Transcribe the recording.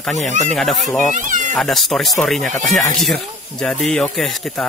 Katanya yang penting ada vlog, ada story-storynya katanya Agir. Jadi oke, kita